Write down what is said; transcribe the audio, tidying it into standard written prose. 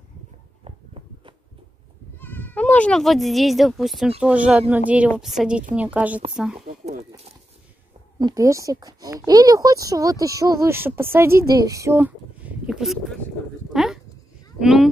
Ну, можно вот здесь, допустим, тоже одно дерево посадить, мне кажется. Какое это? Ну, персик. Или хочешь вот еще выше посадить, да и все. И пускай. А? Ну.